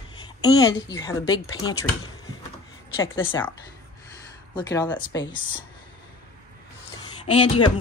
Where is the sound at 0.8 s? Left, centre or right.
Centre.